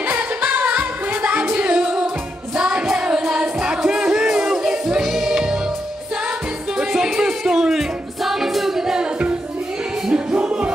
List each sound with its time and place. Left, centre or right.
0.1 s music: right
1.6 s music: centre
6.8 s music: centre
10.0 s music: centre